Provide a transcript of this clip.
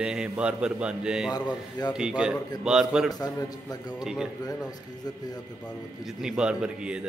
Barber बन जाएं, ठीक है, बार्बर पाकिस्तान में जितना गवर्नर जो है ना उसकी इज्जत है, यहाँ पे बार्बर जितनी बार्बर की है इधर।